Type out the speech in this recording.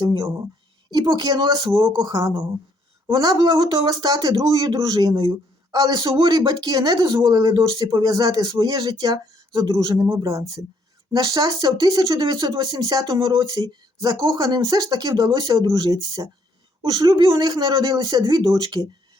В нього і покинула свого коханого. Вона була готова стати другою дружиною, але суворі батьки не дозволили дочці пов'язати своє життя з одруженим обранцем. На щастя, в 1980 році закоханим все ж таки вдалося одружитися. У шлюбі у них народилися дві дочки.